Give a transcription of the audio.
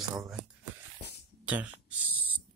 Just.